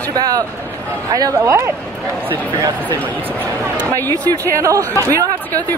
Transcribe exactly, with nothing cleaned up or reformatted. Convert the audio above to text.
About, I know that what? Said you forgot to say my YouTube channel. My YouTube channel. We don't have to go through.